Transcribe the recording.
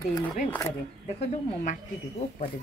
ଦେଇନେବେ ଉପରେ। ଦେଖନ୍ତୁ, ମୁଁ ମାଟିଟିକୁ ଉପରେ।